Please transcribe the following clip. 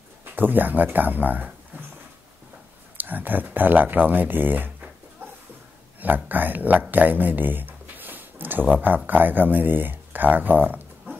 ทุกอย่างก็ตามมา ถ้าหลักเราไม่ดี หลักกายหลักใจไม่ดี สุขภาพกายก็ไม่ดี ขาก็